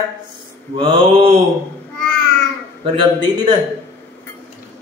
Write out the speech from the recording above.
Wow. Gần gần tí tí đây.